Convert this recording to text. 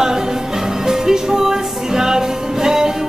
Lisboa, cidade de velho.